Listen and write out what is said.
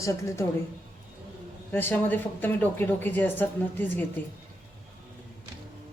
रशातले थोडे, रशामध्ये फक्त मी डोके डोके जे असतात ना तीच घेते.